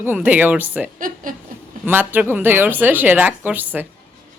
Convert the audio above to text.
ঘুম থেকে উঠছে, মাত্র ঘুম থেকে উঠছে, সে রাগ করছে।